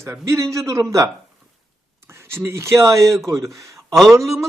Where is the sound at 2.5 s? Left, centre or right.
Right.